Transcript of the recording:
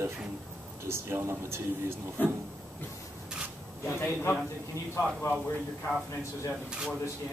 Different. Just yelling at my TV is no fun. Deonte, can you talk about where your confidence was at before this game?